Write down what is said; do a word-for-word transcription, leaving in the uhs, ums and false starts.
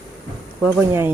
ขัวบ่ใหญ่